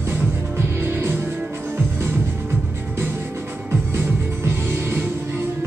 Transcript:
(no speech)